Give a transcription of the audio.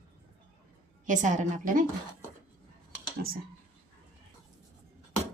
हे सारण आपलं नाही का असं.